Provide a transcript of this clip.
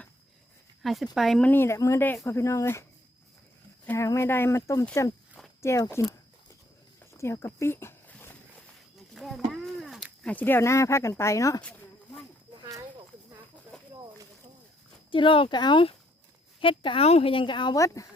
หาสิไปมื้อนี้แหละมื้อแรกพ่อพี่น้องเลย ทางไม่ได้มาต้มจ้ำแจ่วกิน แจ่วกะปิ หาสิเดียวหน้าพากันไปเนาะ จิโร่ก็เอา เฮ็ดก็เอาเฮ็ดหยังก็เอาเบิด